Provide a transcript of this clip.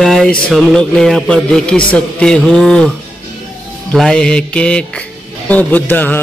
Guys हम लोग ने यहाँ पर देख ही सकते हो, लाए हैं केक। ओ बुद्धा।